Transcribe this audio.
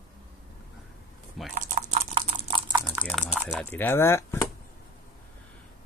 Bueno, aquí vamos a hacer la tirada.